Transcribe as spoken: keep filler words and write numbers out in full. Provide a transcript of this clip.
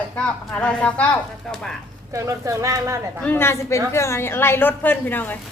เก้าห้าร้อยเก้าเก้า เก้าบาทเครื่องรถเครื่องล่างนั่นแหละ อืมน่าจะเป็นเครื่องอันนี้ไล่รถเพิ่นพี่น้องเลย